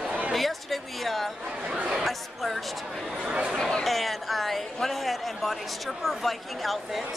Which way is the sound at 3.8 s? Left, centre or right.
Centre.